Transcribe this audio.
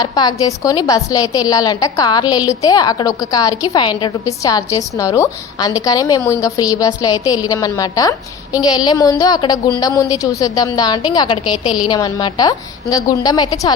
Park చేసుకొని బస్సులో అయితే వెళ్ళాలంట. కార్లు వెళ్తే అక్కడ ఒక కార్కి 500 రూపీస్ ఛార్జ్ చేస్తున్నారు. అందుకనే మేము ఇంకా ఫ్రీ బస్సులో అయితే వెళ్ళినాం అనమాట. ఇంకా వెళ్ళే ముందు అక్కడ గుండం ఉంది చూసొద్దాం దా అంటే ఇంకా అక్కడికైతే వెళ్ళినాం అనమాట. ఇంకా గుండం అయితే చాలా.